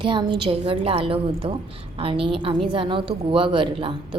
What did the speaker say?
इथे आम्ही जयगडला आलो होतो आणि आम्ही जाणार होतो गुहागरला. तर.